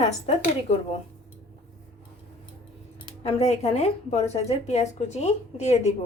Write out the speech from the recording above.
নাস্তা তৈরি করব। আমরা এখানে বড় সাইজের পেঁয়াজ কুচি দিয়ে দিব।